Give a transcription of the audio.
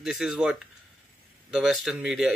This is what the Western media